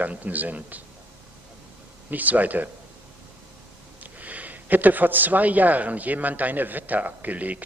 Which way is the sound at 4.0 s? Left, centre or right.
Right.